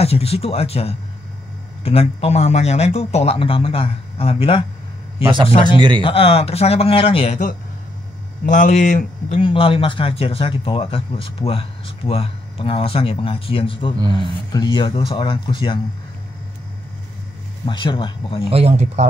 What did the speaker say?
Aja di situ aja. Dengan pemahaman yang lain tuh tolak mentah-mentah. Alhamdulillah ya. Masa benar sendiri ya? Kersanya pangeran ya itu melalui Mas Kajer saya dibawa ke sebuah pengawasan ya, pengajian itu. Beliau itu seorang Gus yang masyhur lah pokoknya. Oh, yang di